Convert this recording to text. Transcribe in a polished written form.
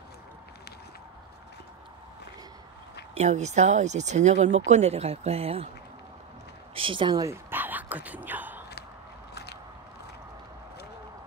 여기서 이제 저녁을 먹고 내려갈 거예요. 시장을 봐왔거든요.